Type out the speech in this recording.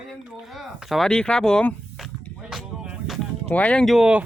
สวัสดีครับผม หวยยังอยู่